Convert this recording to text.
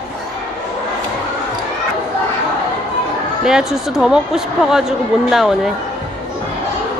레아 주스 더 먹고 싶어가지고 못 나오네.